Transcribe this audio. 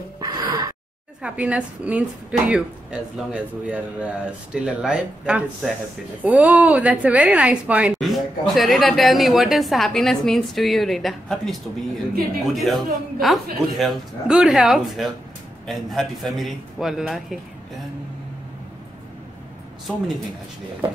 Happiness means to you? As long as we are still alive, that is the happiness. Oh, that's a very nice point. So Rida, tell me, what is happiness means to you, Rida? Happiness to be in good health. Huh? Good health. Good health. Good health and happy family. Wallahi. And so many things actually.